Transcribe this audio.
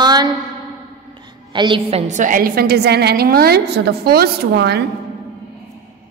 Elephant. So elephant is an animal. So the first one.